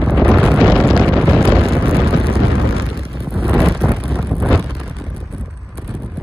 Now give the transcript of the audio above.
(no speech)